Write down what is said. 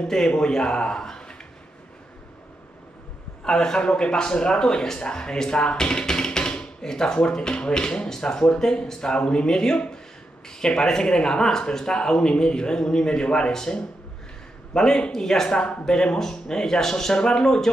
Voy a dejarlo que pase el rato y ya está. Ahí está, está fuerte, lo veis, ¿eh? Está fuerte, está a 1,5, que parece que tenga más, pero está a 1,5, ¿eh? 1,5 bares, ¿eh? ¿Vale? Y ya está, veremos, ¿eh? Ya es observarlo. Yo